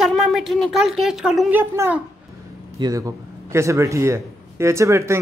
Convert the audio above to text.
Thermometer निकाल, test कर लूंगी अपना। ये देखो कैसे बैठी है, ये ऐसे बैठते हैं।